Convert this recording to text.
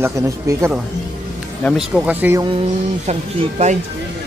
Laki ng speaker oh. Namiss ko kasi yung Sangchipay.